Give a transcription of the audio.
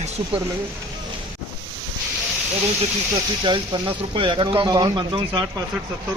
Super लगे. 230, 35, 40, 50 रुपये, 51, 52, 55, 60, 65, 70.